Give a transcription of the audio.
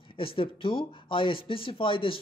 Step 2, I specify the